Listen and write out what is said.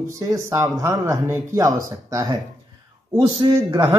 से सावधान रहने की आवश्यकता है। उस ग्रहण।